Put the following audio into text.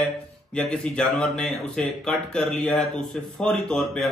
या किसी जानवर ने उसे कट कर लिया है तो उसे फौरी तौर पे।